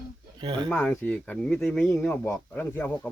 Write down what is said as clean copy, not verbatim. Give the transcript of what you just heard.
เออ มันมาจังซี่คันมีแต่แม่ยิ่งนี่มาบอกลางเที่ยพวกก็